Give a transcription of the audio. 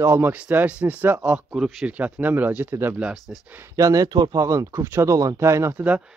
Almaq istəyirsinizsə, Ağ Qrup şirkətinə müraciət edə bilərsiniz. Yəni torpağın kupçada olan təyinatı da.